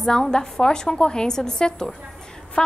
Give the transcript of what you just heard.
Razão da forte concorrência do setor.